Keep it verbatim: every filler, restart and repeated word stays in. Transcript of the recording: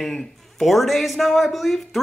Four days now, I believe? Three.